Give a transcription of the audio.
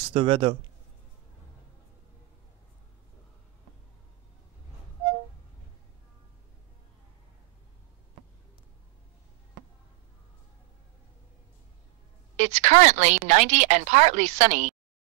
The weather? It's currently 90 and partly sunny.